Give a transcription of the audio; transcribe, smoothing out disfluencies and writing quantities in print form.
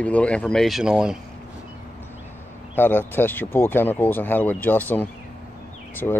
Give you a little information on how to test your pool chemicals and how to adjust them so